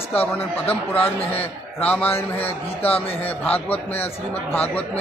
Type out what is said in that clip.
इसका वर्णन पद्म पुराण में है, रामायण में है, गीता में है, भागवत में है, श्रीमद् भागवत में।